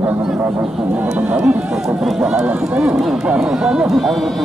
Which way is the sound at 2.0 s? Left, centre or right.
Centre.